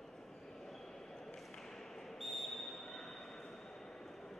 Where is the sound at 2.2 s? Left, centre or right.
Centre.